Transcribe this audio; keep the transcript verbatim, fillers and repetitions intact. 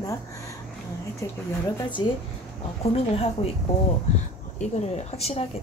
어, 하여튼 여러 가지 어, 고민을 하고 있고, 어, 이거를 확실하게.